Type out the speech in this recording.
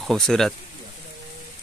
खूबसूरत।